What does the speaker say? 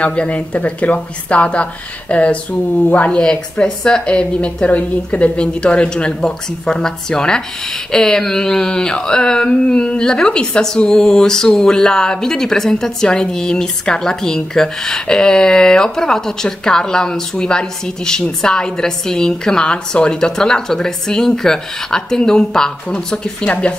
Ovviamente, perché l'ho acquistata su AliExpress e vi metterò il link del venditore giù nel box informazione. L'avevo vista sulla video di presentazione di Miss Carla Pink. Ho provato a cercarla sui vari siti, Sheinside, Dresslink, ma al solito, tra l'altro Dresslink attendo un pacco, non so che fine abbia.